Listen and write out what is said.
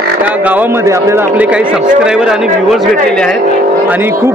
त्या गावामध्ये आपल्याला आपले काही सबस्क्रायबर आणि व्ह्युअर्स भेटलेले आहेत आणि खूप.